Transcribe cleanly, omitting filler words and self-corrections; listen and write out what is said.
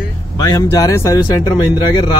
भाई हम जा रहे हैं सर्विस सेंटर महिंद्रा के।